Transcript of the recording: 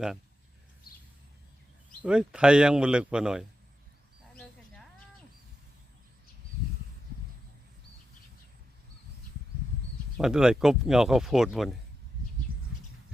นั่น เฮ้ย ไถยังบ่เลิกบ่หน่อย ได้เลยกันยัง มันได้กบเหง้าข้าวโพดบ่นี่